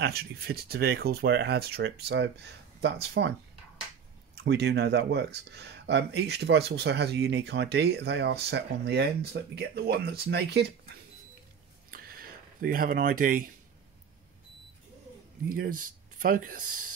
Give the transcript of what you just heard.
Actually fitted to vehicles where it has tripped, so that's fine. We do know that works. Each device also has a unique ID. They are set on the ends. Let me get the one that's naked. So you have an ID. You guys focus.